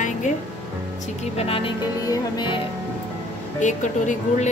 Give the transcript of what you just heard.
बनाएंगे। चिक्की बनाने के लिए हमें एक कटोरी गुड़।